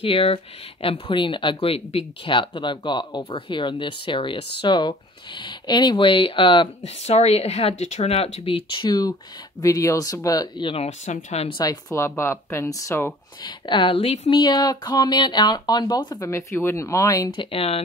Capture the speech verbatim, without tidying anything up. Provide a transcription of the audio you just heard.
Here and putting a great big cat that I've got over here in this area. So anyway, uh, sorry it had to turn out to be two videos, but you know, sometimes I flub up. And so uh, leave me a comment out on both of them if you wouldn't mind. And